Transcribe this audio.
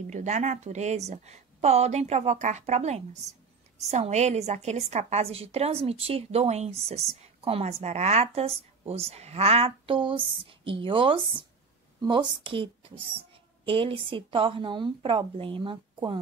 Da natureza podem provocar problemas. São eles aqueles capazes de transmitir doenças, como as baratas, os ratos e os mosquitos. Eles se tornam um problema quando